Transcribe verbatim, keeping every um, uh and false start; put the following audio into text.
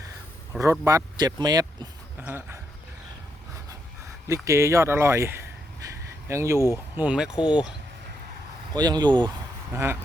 รถบัสเจ็ดเมตรนะฮะ ลิเกยอดอร่อย ยังอยู่นู่นแมคโคร ก็ยังอยู่นะฮะ